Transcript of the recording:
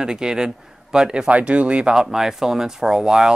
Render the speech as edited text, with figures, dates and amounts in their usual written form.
Mitigated, but if I do leave out my filaments for a while,